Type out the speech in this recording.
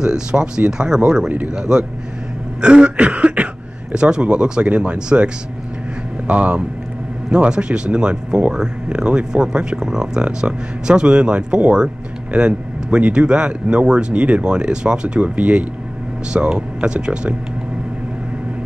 It swaps the entire motor when you do that. Look, it starts with what looks like an inline 6. No, that's actually just an inline 4. Yeah, only 4 pipes are coming off that. So it starts with an inline 4, and then when you do that, no words needed one, it swaps it to a V8. So that's interesting.